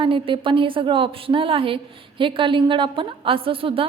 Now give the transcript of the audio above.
येते, पण हे सगळं ऑप्शनल आहे. हे कलिंगड आपण असं सुद्धा.